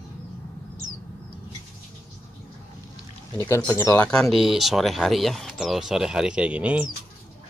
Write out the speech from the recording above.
Ini kan penyerlakan di sore hari ya. Kalau sore hari kayak gini.